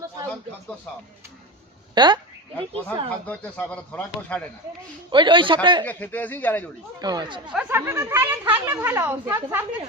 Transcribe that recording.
প্রধান খাদ্য সাপ। হ্যাঁ, প্রধান খাদ্য হচ্ছে সাপ, এরা ধরা কেউ ছাড়ে না। ওই সাপটা খেতে এসেই জালে জড়িয়ে। ও আচ্ছা। ওই সাপটা তাহলে থাকলে ভালো, সব সাপকে।